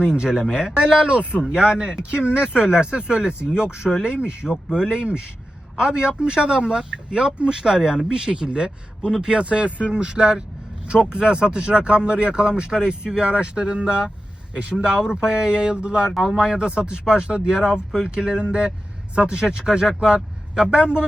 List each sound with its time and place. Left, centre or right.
0.2 s speech: centre
1.1 s speech: right
1.4 s speech: right
4.4 s a man's voice: centre
9.4 s speech: right
16.1 s speech: centre
16.4 s speech: right